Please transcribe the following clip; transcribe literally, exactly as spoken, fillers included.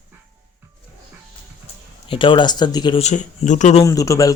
এটাও রাস্তার দিকে রয়েছে। দুটো রুম, দুটো ব্যালকনি।